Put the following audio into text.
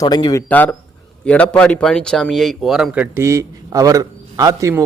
தொடங்கிவிட்டார். எடப்பாடி பழனிசாமியை ஓரம் கட்டி அவர் அதிமுக.